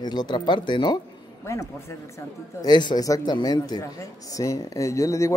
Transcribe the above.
Es la otra parte, ¿no? Bueno, por ser el santito. Eso, exactamente. Sí, yo le digo